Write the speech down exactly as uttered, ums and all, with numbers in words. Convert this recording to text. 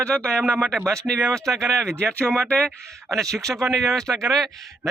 છે, તો એમના માટે બસની વ્યવસ્થા કરે વિદ્યાર્થીઓ માટે અને શિક્ષકોની વ્યવસ્થા કરે.